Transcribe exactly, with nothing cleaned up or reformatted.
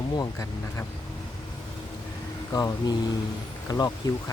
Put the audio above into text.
ม่วงกันนะครับ ก็มีกระรอกคิ้วขาว